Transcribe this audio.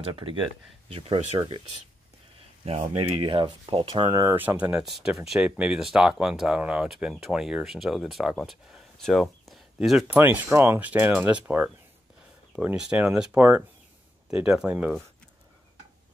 Up pretty good. These are Pro Circuits. Now, maybe you have Paul Turner or something that's different shape. Maybe the stock ones. I don't know. It's been 20 years since I looked at stock ones. So these are plenty strong standing on this part. But when you stand on this part, they definitely move.